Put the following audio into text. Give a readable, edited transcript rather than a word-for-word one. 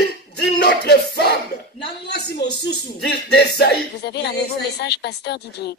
D'une autre femme Na mwasi mosusu d'Esaïe. Vous avez un nouveau message, Pasteur Didier.